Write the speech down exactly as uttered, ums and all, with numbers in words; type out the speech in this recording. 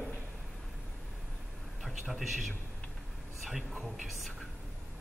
炊きたて史上最高傑作。